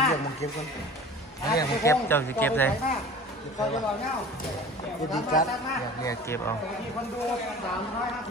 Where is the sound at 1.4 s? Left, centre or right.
Centre.